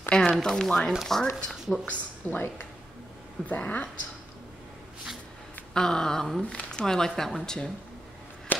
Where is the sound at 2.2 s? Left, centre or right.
Left.